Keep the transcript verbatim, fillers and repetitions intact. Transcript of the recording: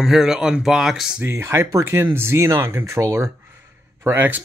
I'm here to unbox the Hyperkin Xenon controller for Xbox.